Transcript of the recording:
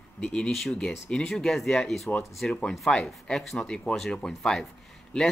The initial guess. Initial guess there is what? 0.5. X naught equals 0.5. Let's